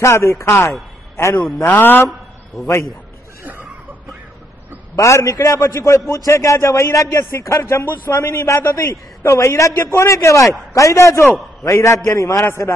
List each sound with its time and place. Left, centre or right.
0.0 s a man's voice: left
4.9 s a man's voice: left
12.4 s a man's voice: left